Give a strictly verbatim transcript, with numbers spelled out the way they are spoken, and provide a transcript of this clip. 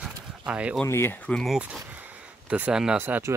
I only removed the sender's address.